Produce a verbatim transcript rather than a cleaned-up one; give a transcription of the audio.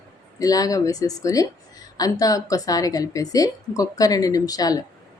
ఇలాగ వేసేసుకొని అంతా ఒక్కసారి కలిపేసి ఇంకొక రెండు నిమిషాలు.